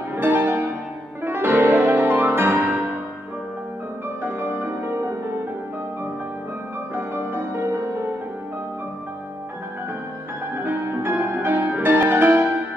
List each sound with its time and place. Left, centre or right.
0.1 s music: right
4.2 s music: right
7.0 s music: right
10.5 s music: right